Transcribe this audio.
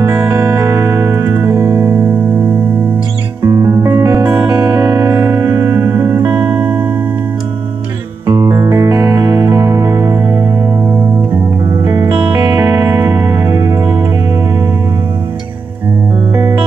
(no speech)